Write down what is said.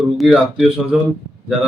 রুগীর আত্মীয় স্বজন যারা।